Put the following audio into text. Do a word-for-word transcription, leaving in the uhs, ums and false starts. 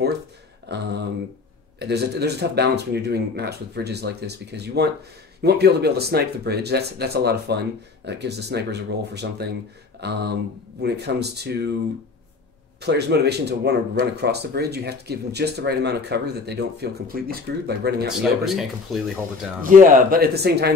Forth. Um, there's a, there's a tough balance when you're doing maps with bridges like this, because you want you want people to be able to snipe the bridge. That's that's a lot of fun. Uh, it gives the snipers a role for something. Um, when it comes to players' motivation to want to run across the bridge, you have to give them just the right amount of cover that they don't feel completely screwed by running out in the open. Snipers can't completely hold it down. Yeah, but at the same time,